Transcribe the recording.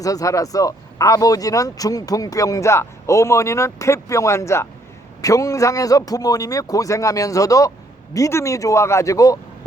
살았어. 아버지는 중풍병자, 어머니는 폐병 환자. 병상에서 부모님이 고생하면서도 믿음이 좋아가지고.